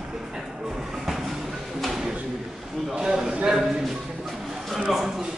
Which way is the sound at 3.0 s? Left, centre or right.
Centre.